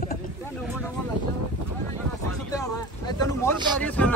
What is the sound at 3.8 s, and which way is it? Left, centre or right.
Speech, centre.